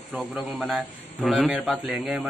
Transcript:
Frock व्रॉक में बनाए, थोड़ा मेरे पास लहंगे।